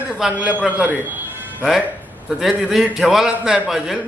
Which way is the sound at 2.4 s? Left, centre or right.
Centre.